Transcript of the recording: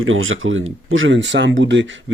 В нього заклинить. Може, він сам буде.